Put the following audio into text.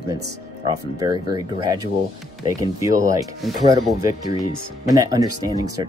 Are often very, very gradual. They can feel like incredible victories. When that understanding starts